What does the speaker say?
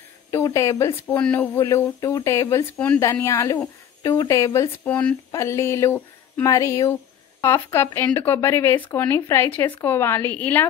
2 table spoon నువ్వులు, 2 table spoon ధనియాలు, 2 table spoon పల్లీలు మరియు హాఫ్ కప్ ఎండు కొబ్బరి వేసుకొని ఫ్రై చేసుకోవాలి. ఇలా.